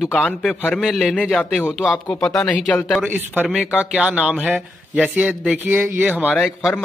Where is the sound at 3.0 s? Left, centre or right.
Right.